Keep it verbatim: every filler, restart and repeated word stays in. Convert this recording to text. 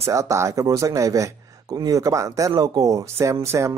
Sẽ tải cái project này về cũng như các bạn test local xem xem.